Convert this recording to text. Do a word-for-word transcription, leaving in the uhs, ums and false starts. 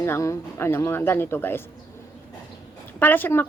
Ng ano, mga ganito, guys. Para siyang.